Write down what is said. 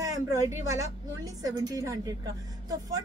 Embroidery वाला only 1700 का। तो।